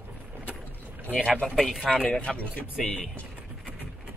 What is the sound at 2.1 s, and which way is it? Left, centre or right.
Speech, left.